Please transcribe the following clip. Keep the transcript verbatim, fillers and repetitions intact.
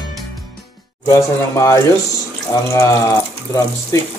Hugasan ng maayos ang uh, drumstick.